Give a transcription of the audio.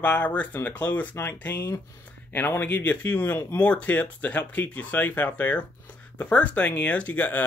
Virus and the Clovis 19. And I want to give you a few more tips to help keep you safe out there. The first thing is you got.